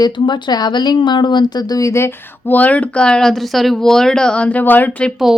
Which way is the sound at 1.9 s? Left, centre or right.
Left.